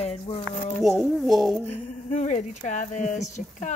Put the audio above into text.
World. Whoa, whoa. Randy Travis, Chicago.